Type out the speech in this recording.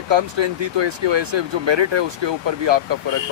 कम strength थी तो इसकी वजह से जो मेरिट है उसके ऊपर भी आपका फर्क।